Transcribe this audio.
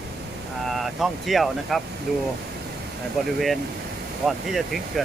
ท่องเที่ยวนะครับ ดู บริเวณก่อนที่จะถึงเขื่อน